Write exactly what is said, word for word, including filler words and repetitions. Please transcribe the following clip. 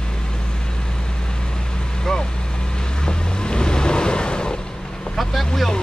Go. Cut that wheel.